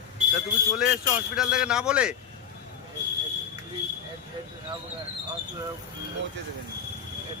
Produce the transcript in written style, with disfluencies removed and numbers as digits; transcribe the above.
তা তুমি চলে এসছো হসপিটাল থেকে না বলে? পৌঁছে দেবেন।